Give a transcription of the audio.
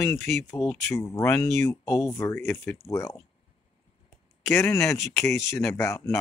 People to run you over if it will. Get an education about